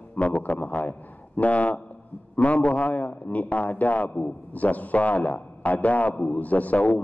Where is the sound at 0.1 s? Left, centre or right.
Left.